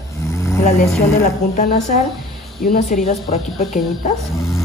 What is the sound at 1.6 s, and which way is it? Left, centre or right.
Speech, left.